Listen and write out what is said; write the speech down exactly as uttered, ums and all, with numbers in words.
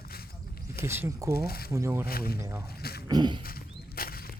이렇게 심고 운영을 하고 있네요.